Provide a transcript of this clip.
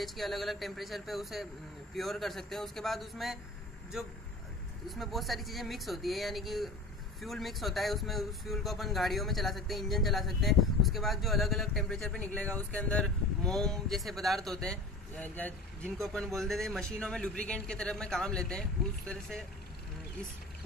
के अलग अलग टेम्परेचर पे उसे प्योर कर सकते हैं। उसके बाद उसमें बहुत सारी चीज़ें मिक्स होती है, यानी कि फ्यूल मिक्स होता है उसमें, उस फ्यूल को अपन गाड़ियों में चला सकते हैं, इंजन चला सकते हैं। उसके बाद जो अलग अलग टेम्परेचर पे निकलेगा उसके अंदर मोम जैसे पदार्थ होते हैं, या जिनको अपन बोलते थे मशीनों में लुब्रिकेंट के तरह में काम लेते हैं, उस तरह से इस।